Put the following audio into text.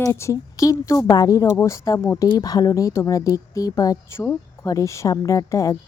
আছি। কিন্তু বাড়ির অবস্থা মোটেই ভালো নেই, তোমরা দেখতেই পাচ্ছ ঘরের সামনাটা।